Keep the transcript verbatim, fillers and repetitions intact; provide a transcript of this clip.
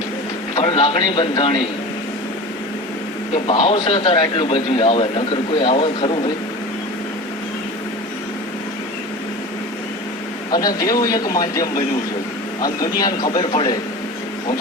પણ લાગણી બંધાણી કે ભાવ છે તારે આટલું બધું આવે, નકર કોઈ આવે ખરું ભાઈ? અને દેવ એક માધ્યમ બન્યું છે અને દુનિયાને ખબર પડે. હું.